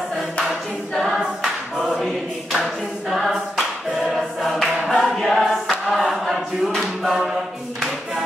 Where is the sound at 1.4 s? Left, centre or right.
Centre.